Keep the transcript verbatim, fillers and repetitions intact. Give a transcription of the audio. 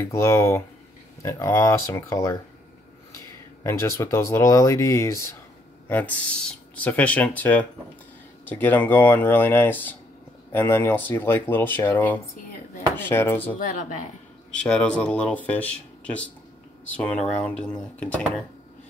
Glow, an awesome color. And just with those little L E Ds, that's sufficient to to get them going really nice. And then you'll see like little shadow, see it shadows of little bit. Shadows of the little fish just swimming around in the container.